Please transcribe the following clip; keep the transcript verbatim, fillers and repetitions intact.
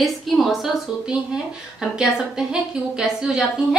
की मसल्स होती हैं, हम कह सकते हैं कि वो कैसी हो जाती हैं?